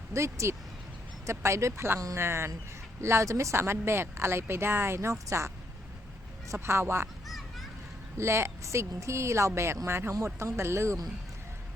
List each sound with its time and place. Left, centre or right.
0.1 s speech: right
6.5 s speech: right
7.3 s children playing: centre
8.2 s speech: right